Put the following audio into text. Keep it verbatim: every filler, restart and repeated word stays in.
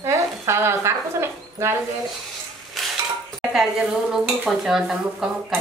కరకుతున్నాయి గాలి చేయలే. కరిజలు నువ్వులు కొంచెం అంత ముక్క ముక్క.